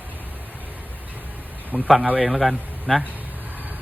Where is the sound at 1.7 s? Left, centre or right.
Right.